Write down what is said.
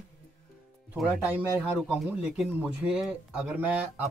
थोड़ा टाइम मैं यहाँ रुका हूँ, लेकिन मुझे अगर मैं